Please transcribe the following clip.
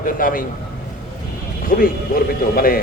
জন্য আমি খুবই গর্বিত। মানে।